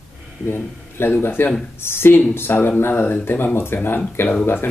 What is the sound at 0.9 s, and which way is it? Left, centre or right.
Speech, left.